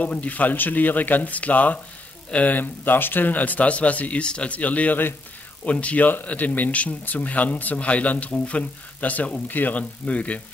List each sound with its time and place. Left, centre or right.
0.0 s speech: left